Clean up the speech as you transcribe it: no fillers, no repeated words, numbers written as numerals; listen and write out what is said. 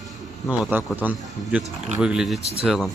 Ну, вот так вот он будет выглядеть в целом.